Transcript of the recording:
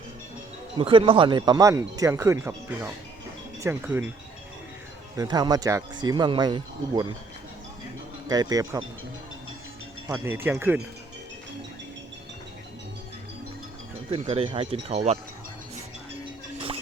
เมื่อคืนมาหอดนี่ประมาณเที่ยงคืนครับพี่น้อง เที่ยงคืน เดินทางมาจากศรีเมืองใหม่อุบล ไกลเติบครับ ฮอดนี่เที่ยงคืน เที่ยงคืนก็ได้หากินข้าววัด